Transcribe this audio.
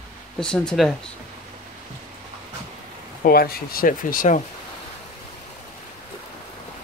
Listen to this. Or actually see it for yourself.